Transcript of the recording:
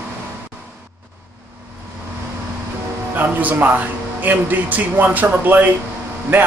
Now I'm using my MDT1 trimmer blade. Now